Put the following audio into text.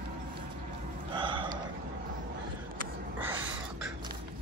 Fuck.